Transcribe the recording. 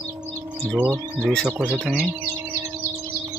જો જોઈ શકો છો તમે.